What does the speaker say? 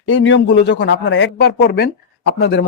এই নিয়মগুলো যখন আপনারা একবার পড়বেন, আপনাদের।